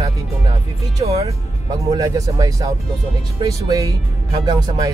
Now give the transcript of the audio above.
Natin itong na-feature magmula dyan sa may South Luzon Expressway hanggang sa may